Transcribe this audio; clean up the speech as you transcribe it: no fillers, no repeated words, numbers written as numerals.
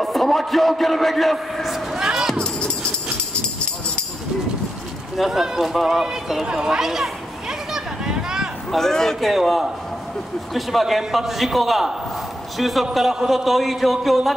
裁きを受けるべきです。皆さんこんばんは、お疲れ様です。安倍政権は福島原発事故が収束からほど遠い状況の中。